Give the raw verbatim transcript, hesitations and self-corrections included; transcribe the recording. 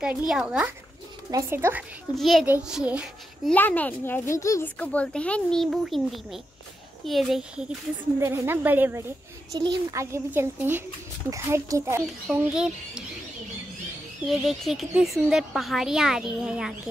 कर लिया होगा वैसे तो। ये देखिए लेमन, यानी कि जिसको बोलते हैं नींबू हिंदी में। ये देखिए कितने सुंदर है ना, बड़े बड़े। चलिए हम आगे भी चलते हैं घर की तरफ होंगे। ये देखिए कितनी सुंदर पहाड़ियाँ आ रही है यहाँ के।